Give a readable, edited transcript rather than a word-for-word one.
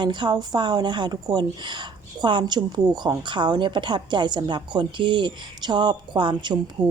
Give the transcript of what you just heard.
เข้าเฝ้านะคะทุกคน ความชมพูของเขาเนี่ยประทับใจสำหรับคนที่ชอบความชมพู